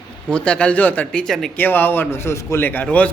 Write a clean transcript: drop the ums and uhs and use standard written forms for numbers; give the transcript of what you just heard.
હું તો કાલ જો તાર ટીચરને કેવા આવવાનું છું સ્કૂલે કે રોજ.